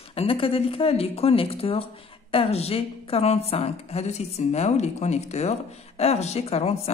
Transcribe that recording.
عندنا كذلك les connecteurs RJ45، هادو تيتسماو les connecteurs RJ45.